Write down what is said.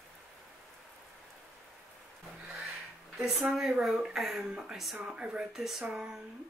This song I wrote, I wrote this song.